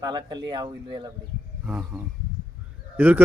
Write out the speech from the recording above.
ತಾಲೂಕಲ್ಲಿ ಯಾವ ಇಲ್ವೇ ಇಲ್ಲ ಬಿಡಿ. ಹಾಂ ಹಾಂ ಇದ್ರ.